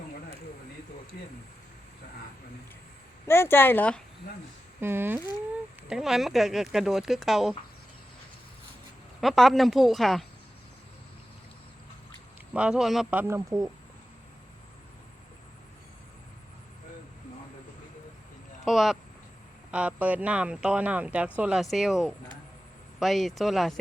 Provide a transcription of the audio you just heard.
ต้องก็ได้ด้วยวันนี้ตัวเกลี้ยงสะอาดวันนี้ แน่ใจเหรอ นั่นน่ะ อืมจักหน่อยมันเกิดกระโดดคือเก่ามาปรับน้ำพุค่ะมาโทษมาปรับน้ำพุ เออนอนเลยตรงนี้ก็กินยา เพราะว่าเปิดน้ำต่อน้ำจากโซลาร์เซลล์ นะ ไฟโซลาร์เซ